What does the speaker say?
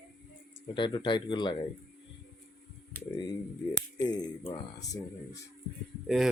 এটা একটু টাইট করে লাগাই। এই বাস, এই।